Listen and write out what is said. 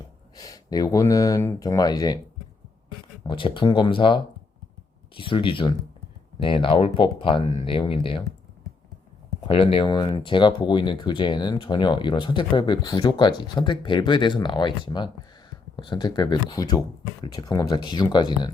네, 요거는 정말 이제 뭐 제품 검사 기술 기준에 나올 법한 내용인데요. 관련 내용은 제가 보고 있는 교재에는 전혀 이런 선택 밸브의 구조까지, 선택 밸브에 대해서 나와 있지만 선택 밸브의 구조, 그리고 제품 검사 기준까지는.